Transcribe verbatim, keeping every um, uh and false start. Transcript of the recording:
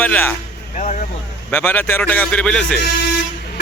ব্যাপাররা ব্যাপাররা তেরো টাকা করে বলেছে।